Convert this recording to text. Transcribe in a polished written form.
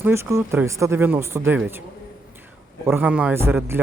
Знижкою 399. Органайзери для